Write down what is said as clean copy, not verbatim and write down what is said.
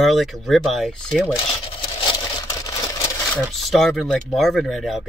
Garlic ribeye sandwich. I'm starving like Marvin right now,